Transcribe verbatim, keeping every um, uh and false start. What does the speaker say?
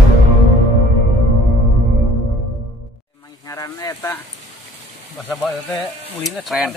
Emang ngaran eta. Bahasa bae teh ulina. Keren.